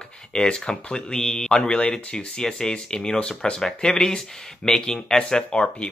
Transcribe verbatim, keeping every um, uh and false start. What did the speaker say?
is completely unrelated to C S A's immunosuppressive activities, making S F R P.